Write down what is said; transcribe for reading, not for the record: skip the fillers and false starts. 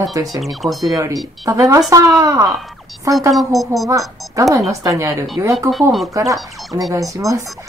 と一緒にコース料理食べました。参加の方法は画面の下にある予約フォームからお願いします。